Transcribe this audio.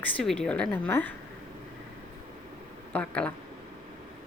Next வீடியோவில் நம்ம பார்க்கலாம்.